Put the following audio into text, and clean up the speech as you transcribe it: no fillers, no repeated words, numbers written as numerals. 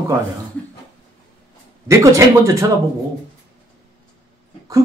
거 아니야. 내 거 제일 먼저 쳐다보고. 그.